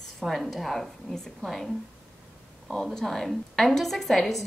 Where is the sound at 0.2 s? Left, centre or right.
Centre.